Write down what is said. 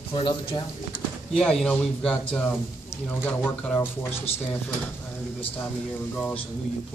For another challenge. Yeah, we've got a work cut out for us with Stanford. I think at this time of year, regardless of who you play.